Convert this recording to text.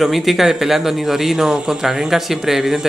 Mítica de peleando Nidorino contra Gengar, siempre evidentemente.